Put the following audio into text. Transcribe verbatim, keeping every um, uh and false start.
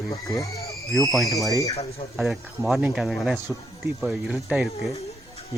இருக்குது, view point மாதிரி. அது மார்னிங் கிளம்புனா சுற்றி இப்போ இருட்டாக இருக்குது.